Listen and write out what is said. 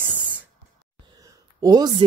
Os